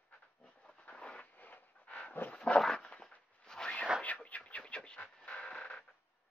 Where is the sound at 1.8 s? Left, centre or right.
Left.